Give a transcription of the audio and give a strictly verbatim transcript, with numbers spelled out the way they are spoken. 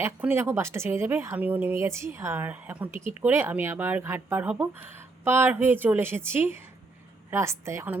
এক্ষুনি দেখো বাসটা ছেড়ে যাবে, আমিও নেমে গেছি। আর এখন টিকিট করে আমি আবার ঘাট পার হব। পার হয়ে চলে এসেছি রাস্তায়। এখন।